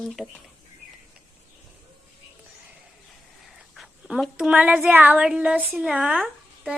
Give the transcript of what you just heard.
टाकलं. मग तुम्हाला जे आवडलं असेल ना तर.